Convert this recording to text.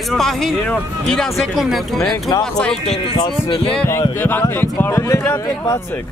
Պահին իրազեկումն ընդունված է ի գիտություն եւ Տեղյակ եք, բացեք։